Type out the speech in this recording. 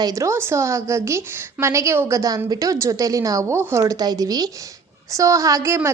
ಇದ್ರು. ಸೊ ಹಾಗಾಗಿ ಮನೆಗೆ ಹೋಗೋದ ಅಂದ್ಬಿಟ್ಟು ಜೊತೇಲಿ ನಾವು ಹೊರಡ್ತಾ ಇದ್ದೀವಿ. ಸೊ ಹಾಗೆ.